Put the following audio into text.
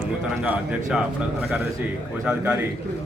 నూతనంగా అధ్యక్ష, ప్రధాన కార్యదర్శి, కోశాధికారి.